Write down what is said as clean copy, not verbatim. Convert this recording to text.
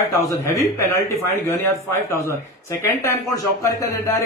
5,000 heavy penalty fine घेवन यात 5,000. Second time कोण शॉप करीता डायरेक्ट.